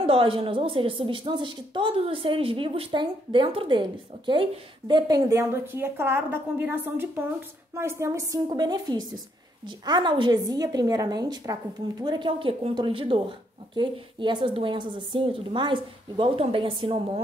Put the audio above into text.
Endógenas, ou seja, substâncias que todos os seres vivos têm dentro deles, ok? Dependendo aqui, é claro, da combinação de pontos, nós temos 5 benefícios. De analgesia, primeiramente, para acupuntura, que é o quê? Controle de dor, ok? E essas doenças assim e tudo mais, igual também a cinomose.